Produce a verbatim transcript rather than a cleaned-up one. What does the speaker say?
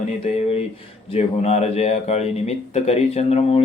म्हणे तयवेळी जे होणार जया काळी निमित्त करी चंद्रमौळी.